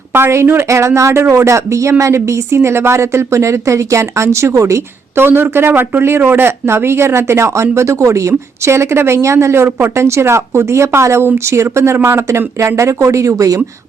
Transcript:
Pazhayannur Elanad road BM and BC നിലവാരത്തിൽ പുനരുദ്ധരിക്കാൻ 5 കോടി, Thonnurkara Vattulli road നവീകരണത്തിന് 9 കോടിയും ചേലക്കര വെങ്ങാനല്ലൂർ പൊട്ടൻചിറ പുതിയ പാലവും ചീർപ്പ് നിർമ്മാണത്തിനും 2.5 കോടി രൂപയും.